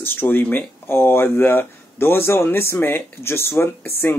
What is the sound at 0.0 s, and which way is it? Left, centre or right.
Speech, left.